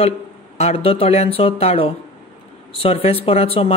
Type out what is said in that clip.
आर्दतोळ्यांचो ताळो, सर्वेस्पराचो.